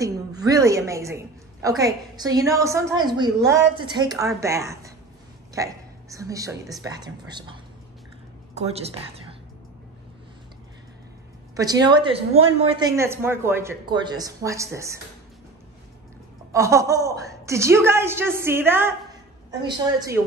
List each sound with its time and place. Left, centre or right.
0.0 s a sound: centre
1.8 s a woman's voice: centre
8.5 s a woman's voice: right
11.5 s a woman's voice: centre
16.5 s a woman's voice: centre